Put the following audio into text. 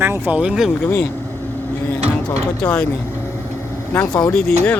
นั่งเฝ้าเรื่องๆก็มี นี่นั่งเฝ้าก็จ้อยนี่ นั่งเฝ้าดีๆเด้อ